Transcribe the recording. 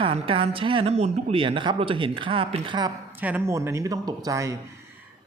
ผ่านการแช่น้ำมนต์ทุกเหรียญนะครับ เราจะเห็นคราบเป็นคราบแช่น้ำมนต์อันนี้ไม่ต้องตกใจ